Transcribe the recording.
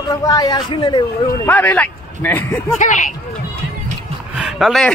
मा बेलाय? दालदे।